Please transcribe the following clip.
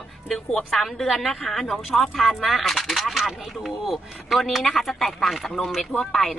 1 ขวบ 3 เดือนนะคะ น้องชอบทานมากอ่ะเดี๋ยวพี่ด้าทานให้ดู ตัวนี้นะคะจะแตกต่างจากนมเม็ดทั่วไป